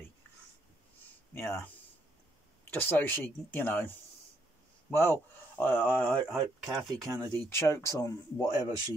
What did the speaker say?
Yeah. Just so she, you know, well, I hope Kathy Kennedy chokes on whatever she